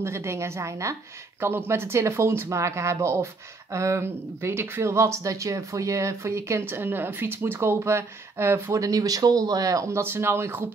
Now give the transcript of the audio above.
Dingen zijn. Hè? Kan ook met de telefoon te maken hebben of weet ik veel wat. Dat je voor je kind een fiets moet kopen voor de nieuwe school, omdat ze nou in groep